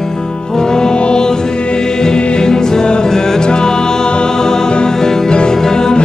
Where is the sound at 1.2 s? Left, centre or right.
Left.